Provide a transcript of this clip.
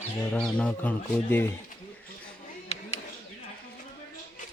જરા નવઘણ કુળદેવી.